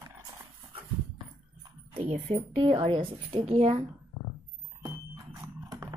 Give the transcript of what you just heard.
तो ये 50 और ये 60 की है।